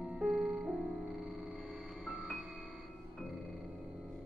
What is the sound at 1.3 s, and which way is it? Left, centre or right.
Music, centre.